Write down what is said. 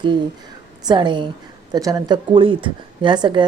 की चणे, त्याच्यानंतर कुळीथ ह्या सगळ्या.